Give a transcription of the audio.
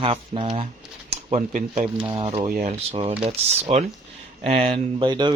Half na 1.5 na Royal. So that's all. And by the